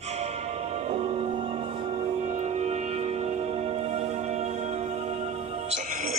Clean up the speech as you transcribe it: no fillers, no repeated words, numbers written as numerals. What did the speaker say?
Sag nur.